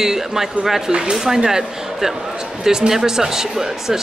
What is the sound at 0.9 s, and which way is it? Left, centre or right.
Speech, centre.